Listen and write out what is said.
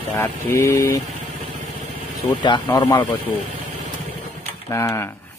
Jadi sudah normal bosku. Nah.